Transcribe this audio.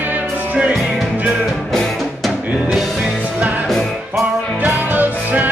A stranger. This is life for a dollar.